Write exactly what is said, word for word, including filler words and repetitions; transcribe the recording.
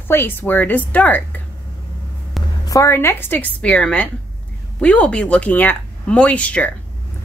Place where it is dark. For our next experiment, we will be looking at moisture.